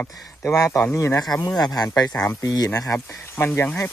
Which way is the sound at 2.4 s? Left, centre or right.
Left.